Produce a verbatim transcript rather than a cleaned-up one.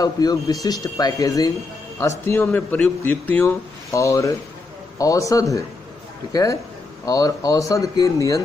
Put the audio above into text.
उपयोग विशिष्ट पैकेजिंग, अस्थियों में प्रयुक्त युक्तियों और औषध, ठीक है, और औषध के नियंत्रण।